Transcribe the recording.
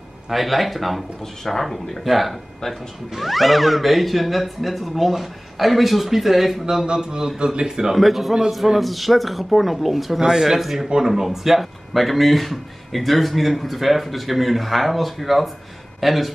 Hij lijkt er namelijk op als hij zijn haar blondeert. Ja. Dat lijkt ons een goed idee. Maar dan wordt een beetje net wat blonder. Eigenlijk een beetje zoals Pieter heeft, maar dan dat ligt er dan. Een beetje van het sletterige pornoblond wat hij heeft. Sletterige pornoblond, ja. Maar ik heb nu, ik durf het niet helemaal goed te verven, dus ik heb nu een haarmasker gehad en een